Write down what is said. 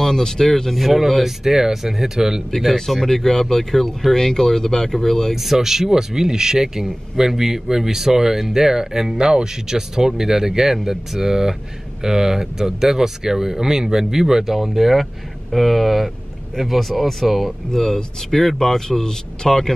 On the stairs and hit her Fall on the leg. Stairs and hit her legs, because somebody grabbed like her ankle or the back of her leg. So she was really shaking when we saw her in there, and now she just told me that again, that that was scary. I mean, when we were down there, it was also the spirit box was talking.